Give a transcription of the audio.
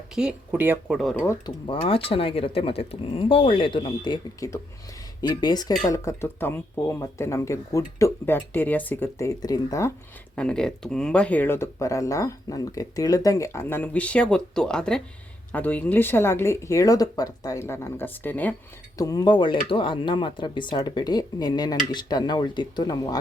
ಹಾಕಿ ಕುಡಿಯೋಕ್ಕೆ ಕೊಡೋರು. ತುಂಬ ಚೆನ್ನಾಗಿರುತ್ತೆ ಮತ್ತು ತುಂಬ ಒಳ್ಳೆಯದು ನಮ್ಮ ದೇಹಕ್ಕಿದು. ಈ ಬೇಸಿಗೆ ಕಾಲಕ್ಕಂತೂ ತಂಪು ಮತ್ತು ನಮಗೆ ಗುಡ್ ಬ್ಯಾಕ್ಟೀರಿಯಾ ಸಿಗುತ್ತೆ ಇದರಿಂದ. ನನಗೆ ತುಂಬ ಹೇಳೋದಕ್ಕೆ ಬರಲ್ಲ, ನನಗೆ ತಿಳಿದಂಗೆ ನನಗೆ ವಿಷಯ ಗೊತ್ತು, ಆದರೆ ಅದು ಇಂಗ್ಲೀಷಲ್ಲಾಗಲಿ ಹೇಳೋದಕ್ಕೆ ಬರ್ತಾ ಇಲ್ಲ ನನಗಷ್ಟೇ. ತುಂಬ ಒಳ್ಳೆಯದು. ಅನ್ನ ಮಾತ್ರ ಬಿಸಾಡಬೇಡಿ. ನಿನ್ನೆ ನನಗೆ ಇಷ್ಟು ಅನ್ನ ಉಳಿದಿತ್ತು ನಮ್ಮ.